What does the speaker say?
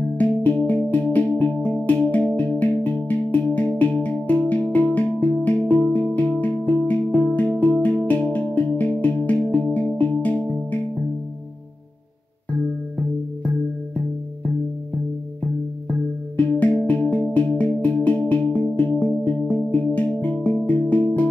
(no speech)